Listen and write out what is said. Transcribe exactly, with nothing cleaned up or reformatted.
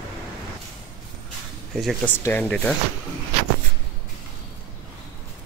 এই যে একটা স্ট্যান্ড এটা।